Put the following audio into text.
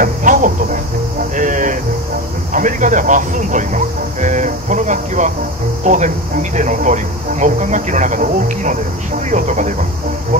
ファゴットです。アメリカではバスーンと言います。この楽器は当然見ての通り、木管楽器の中で大きいので低い音が出ます。こ